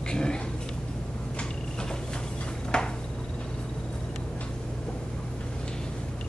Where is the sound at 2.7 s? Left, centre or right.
Left.